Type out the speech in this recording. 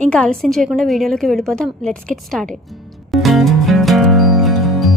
ఇంకా ఆలస్యం చేయకుండా వీడియోలోకి వెళ్ళిపోదాం. Let's get started.